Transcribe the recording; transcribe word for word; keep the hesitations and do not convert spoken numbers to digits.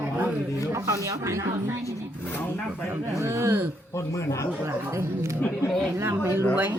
เอาข้าวเหนียวให้ เอานั่งไป เออ พ้นมือหนา ลูกหลานเด้อให้ร่ำให้รวย